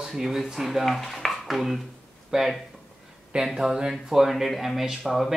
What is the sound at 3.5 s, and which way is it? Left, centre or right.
Speech, centre.